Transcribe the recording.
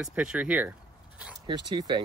This picture here. Here's two things.